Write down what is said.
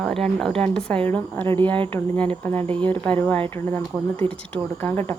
രണ്ട് സൈഡും റെഡിയായിട്ടുണ്ട്. ഞാനിപ്പം ദാണ്ടെ ഈ ഒരു പരുവമായിട്ടുണ്ട്. നമുക്കൊന്ന് തിരിച്ചിട്ട് കൊടുക്കാം കേട്ടോ.